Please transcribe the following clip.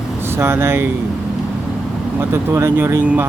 Sana'y matutunan nyo ring.